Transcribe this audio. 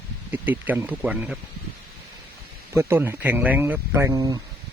ติดกันทุกวันครับ เพื่อต้นแข็งแรงและแกร่ง